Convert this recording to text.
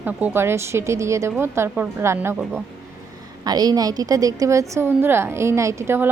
কুকারের সিটি দিয়ে দেবো, তারপর রান্না করব। আর এই নাইটিটা দেখতে পাচ্ছ বন্ধুরা, এই নাইটিটা হলো।